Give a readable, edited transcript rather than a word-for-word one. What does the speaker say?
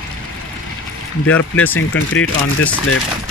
They are placing concrete on this slab.